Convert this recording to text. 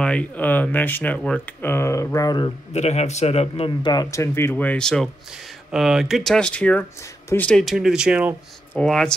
My mesh network router that I have set up. I'm about 10 feet away. So good test here. Please stay tuned to the channel. Lots